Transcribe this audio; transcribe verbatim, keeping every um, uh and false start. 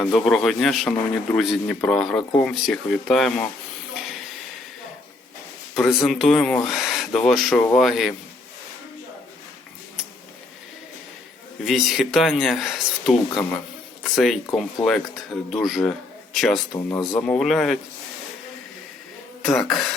Доброго дня, шановні друзі Дніпроагроком, всіх вітаємо. Презентуємо до вашої уваги вісь хитання з втулками. Цей комплект дуже часто у нас замовляють. Так,